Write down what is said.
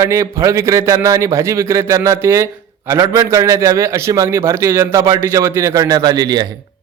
आणि फळ विक्रेत्यांना आणि भाजी विक्रेत्यांना ते अलॉटमेंट करण्यात यावे, अशी मागणी भारतीय जनता पार्टीच्या वतीने करण्यात आलेली आहे.